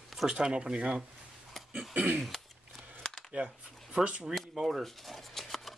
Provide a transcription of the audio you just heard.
First time opening up. Yeah, first Reedy motor.